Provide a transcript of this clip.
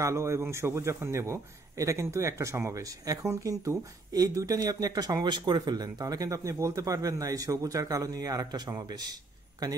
কালো এবং সবুজ যখন নেব, এটা কিন্তু একটা সমাবেশ। এখন কিন্তু এই দুইটা নিয়ে আপনি একটা সমাবেশ করে ফেললেন, তাহলে কিন্তু আপনি বলতে পারবেন না এই সবুজ আর কালো নিয়ে আর একটা সমাবেশ, কারণ।